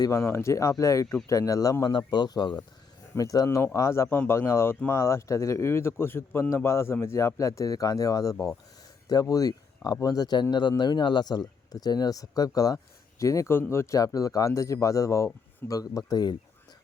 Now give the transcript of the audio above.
बांधवांचे आपल्या यूट्यूब चॅनलला मनपूर्वक स्वागत. मित्रांनो, आज आपण बघणार आहोत महाराष्ट्रातील विविध कृषी उत्पन्न बाजार समिती आपल्या हातील कांदे बाजार भाव. त्यापूर्वी आपण जर चॅनलला नवीन आला असाल तर चॅनलला सबस्क्राईब करा, जेणेकरून रोजचे आपल्याला कांद्याचे बाजारभाव बघता येईल.